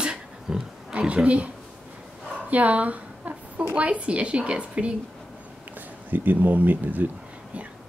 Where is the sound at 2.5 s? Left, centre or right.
Right.